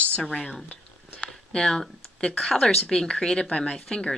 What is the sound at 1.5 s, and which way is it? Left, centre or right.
Speech, centre.